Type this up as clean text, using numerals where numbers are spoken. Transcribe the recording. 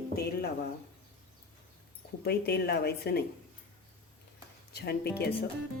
तेल लावा, खूपही तेल लावायचं नाही, छानपैकी असं.